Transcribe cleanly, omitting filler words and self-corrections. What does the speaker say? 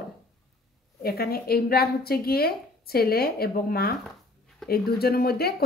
এখানে ইমরান হচ্ছে গিয়ে ছেলে এবং মা, এই দুজনের মধ্যে।